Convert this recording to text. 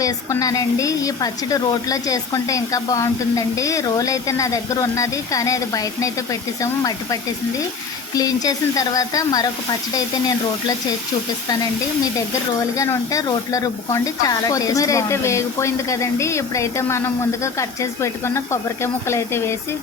వేసుకున్నానండి. ఈ పచ్చడి రోట్లో చేసుకుంటే ఇంకా బాగుంటుందండి. రోల్ అయితే నా దగ్గర ఉన్నది, కానీ అది బయటనైతే పెట్టేసాము, మట్టి పట్టేసింది. క్లీన్ చేసిన తర్వాత మరొక పచ్చడి అయితే నేను రోట్లో చేసి చూపిస్తానండి. మీ దగ్గర రోలుగానే ఉంటే రోట్లో రుబ్బుకోండి, చాలా కొత్తిమీర అయితే వేగిపోయింది కదండి. ఇప్పుడైతే మనం ముందుగా కట్ చేసి పెట్టుకున్న కొబ్బరికాయ ముక్కలు అయితే వేసి.